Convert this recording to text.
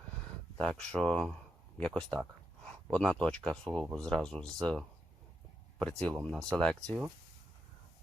Так що якось так. Одна точка сугубо зразу з прицілом на селекцію.